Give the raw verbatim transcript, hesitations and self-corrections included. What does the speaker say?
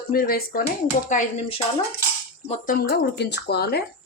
కొత్తిమీర వేసుకొని ఇంకొక ఐదు నిమిషాలు మొత్తంగా ఉడికించుకోవాలి.